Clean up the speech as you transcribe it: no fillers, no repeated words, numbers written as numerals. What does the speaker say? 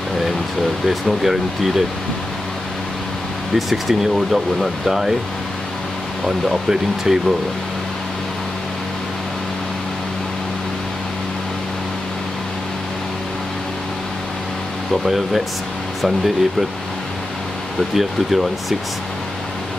And there's no guarantee that this 16-year-old dog will not die on the operating table. Toa Payoh Vets, Sunday, April 30th, 2016.